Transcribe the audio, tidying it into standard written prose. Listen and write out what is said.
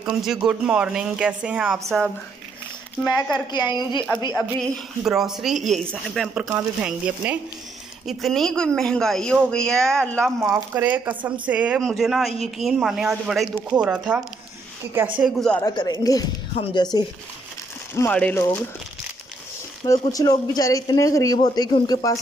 जी good morning, कैसे हैं आप सब। मैं करके आई हूँ जी अभी अभी ग्रॉसरी। यही सारे पैम्पर कहाँ पे फेंक दिए अपने। इतनी कोई महंगाई हो गई है, अल्लाह माफ़ करे कसम से। मुझे ना यकीन माने आज बड़ा ही दुख हो रहा था कि कैसे गुजारा करेंगे हम जैसे माड़े लोग। मतलब कुछ लोग बेचारे इतने गरीब होते हैं कि उनके पास।